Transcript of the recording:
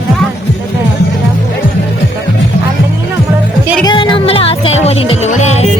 ബസ്സിന്റെ ബാക്കിലാണ് പോകുന്നത് കേട്ടോ. അല്ലെങ്കിൽ നമ്മൾ ശരിക്കും നമ്മൾ ലാസ്റ്റായ പോലെ ഉണ്ടല്ലോ അല്ലേ?